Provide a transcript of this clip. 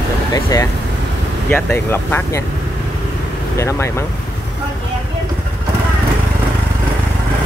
Cho một cái xe giá tiền lộc phát nha, cho nó may mắn.